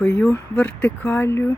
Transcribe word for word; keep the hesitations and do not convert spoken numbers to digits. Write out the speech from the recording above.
Вертикаллю.